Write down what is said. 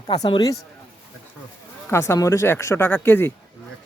কাঁচামরিচ, কাঁচামরিচ 100 টাকা কেজি।